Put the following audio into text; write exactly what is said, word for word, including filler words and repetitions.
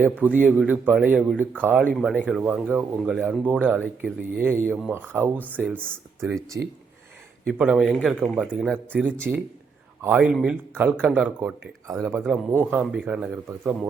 புதிய வீடு, பழைய வீடு, காலி மனைகள் வாங்க உங்களை அன்போடு அழைக்கிறது AM house sales Trichy. இப்போ நம்ம எங்கே இருக்கோம் பார்த்தீங்கன்னா, திருச்சி ஆயில் மில் கல்கண்டார் கோட்டை. அதில் பார்த்தீங்கன்னா மூகாம்பிகா நகர் பக்கத்தில்.